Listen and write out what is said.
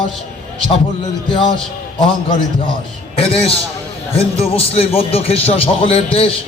সাফল্যের ইতিহাস, অহংকার ইতিহাস। এদেশ হিন্দু, মুসলিম, বৌদ্ধ, খ্রিস্টান সকলের দেশ।